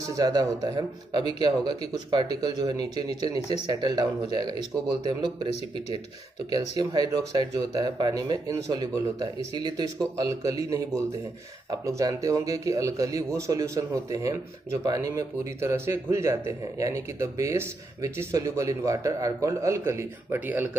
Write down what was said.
से ज़्यादा होता है। अभी क्या होगा कि कुछ पार्टिकल जो है नीचे नीचे नीचे सेटल डाउन हो जाएगा, इसको बोलते हैं हम लोग प्रेसिपिटेट। तो कैल्शियम हाइड्रोक्साइड जो होता है पानी में इनसॉल्युबल होता है, इसीलिए तो इसको अल्कली नहीं बोलते हैं। आप लोग जानते होंगे कि अल्कली वो सॉल्यूशन होते हैं जो पानी में पूरी तरह से घुल जाते हैं, यानी कि the base which is soluble in water are called alkali, but ये अल्कली।